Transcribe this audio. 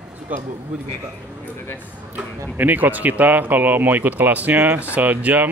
Suka, gue juga suka. Ini coach kita kalau mau ikut kelasnya sejam.